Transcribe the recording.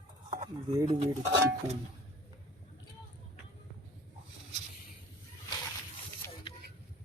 వేడి వేడి చికెన్.